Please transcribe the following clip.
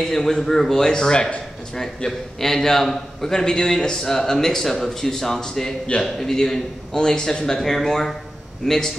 Nathan, we're the Brewer Boys. Correct. That's right. Yep. And we're going to be doing a mix-up of two songs today. Yeah. We're going to be doing Only Exception by Paramore, mixed